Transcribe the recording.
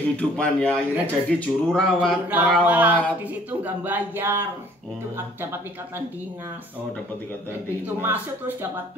Kehidupan ya, akhirnya jadi juru rawat, perawat. Di situ nggak bayar, itu dapat ikatan dinas. Oh, dapat ikatan dinas. Itu masuk terus dapat.